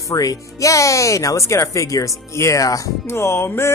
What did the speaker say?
Free. Yay! Now let's get our figures. Yeah. Oh man.